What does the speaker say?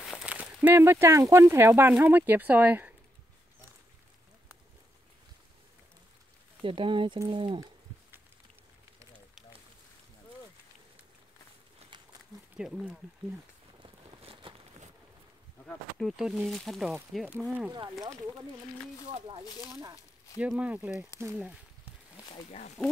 แม่บ่จ้างคนแถวบ้านเฮามาเก็บซอย เสียดายจังเลยอะ เยอะมากนะคะเนี่ย ดูต้นนี้นะคะ ดอกเยอะมาก เดี๋ยวดูกันนี่มันมียอดหลายอยู่เดียวน่ะ เยอะมากเลย นั่นแหละ ใส่ยาก